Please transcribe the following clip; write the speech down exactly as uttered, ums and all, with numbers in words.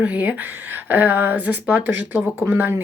Борги за сплату житлово-комунальних.